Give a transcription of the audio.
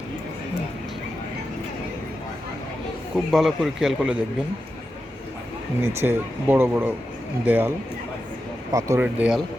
খুব ভালো করে খেয়াল করলে দেখবেন নিচে বড় বড় দেয়াল, পাথরের দেয়াল।